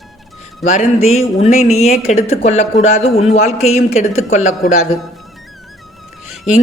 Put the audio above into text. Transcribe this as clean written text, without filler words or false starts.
வருந்தி உன்னை நீயே கெடுத்து கொள்ளக்கூடாது, உன் வாழ்க்கையும் கெடுத்து கொள்ளக்கூடாது.